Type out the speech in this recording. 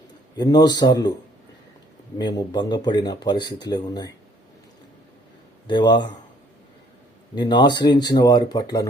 ఎన్నోసార్లు మేము భంగపడిన పరిస్థితులే ఉన్నాయి. దేవా, నిన్ను ఆశ్రయించిన వారి పట్ల.